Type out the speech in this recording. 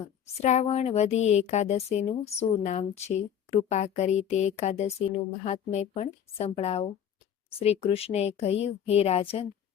શ્રાવણ વદી એકાદશીનું શું નામ છે? કૃપા કરી તે એકાદશીનું મહાત્મય પણ સંભળાવો. શ્રી કૃષ્ણએ કહ્યું, હે રાજન!